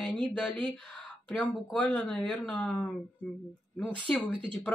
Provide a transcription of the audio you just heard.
Они дали прям буквально, наверное, ну, все вот эти.